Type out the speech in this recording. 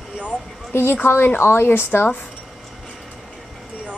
Did you call in all your stuff?